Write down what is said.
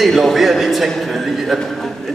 Del over ved at lige tænke lige, at.